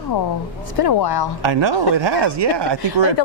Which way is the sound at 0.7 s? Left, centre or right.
Left.